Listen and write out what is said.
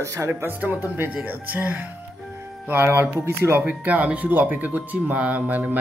5:30 মতন বেজে গেছে। তো আর অল্প কিছুর অপেক্ষা, আমি শুধু অপেক্ষা করছি মা মানে।